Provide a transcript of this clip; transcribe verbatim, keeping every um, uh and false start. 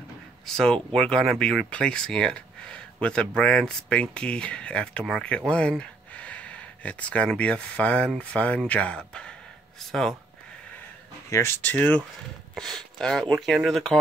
So we're gonna be replacing it with a brand spanky aftermarket one. It's gonna be a fun, fun job. So here's two uh, working under the car.